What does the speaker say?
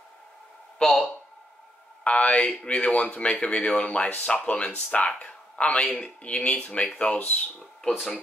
But I really want to make a video on my supplement stack. I mean, you need to make those, put some